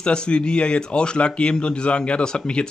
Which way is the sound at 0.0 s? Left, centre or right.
Left.